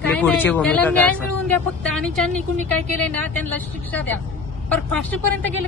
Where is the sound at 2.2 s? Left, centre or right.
Right.